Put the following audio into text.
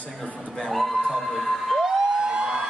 Singer from the band One Republic.